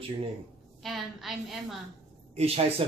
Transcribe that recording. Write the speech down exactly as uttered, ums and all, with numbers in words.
Your name? Um, I'm Emma. Ich heiße.